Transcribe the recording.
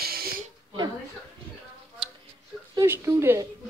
Yeah. Let's do that.